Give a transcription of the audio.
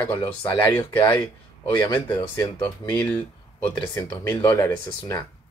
Con los salarios que hay, obviamente 200.000 o 300.000 dólares es una